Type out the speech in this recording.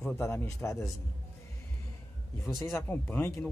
Voltar na minha estradazinha. E vocês acompanhem que no